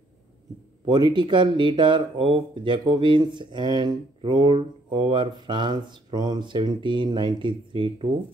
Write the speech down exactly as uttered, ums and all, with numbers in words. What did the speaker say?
Political leader of Jacobins and ruled over France from seventeen ninety-three to.